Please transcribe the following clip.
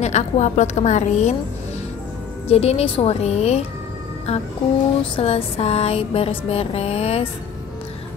Yang aku upload kemarin. Jadi ini sore aku selesai beres-beres.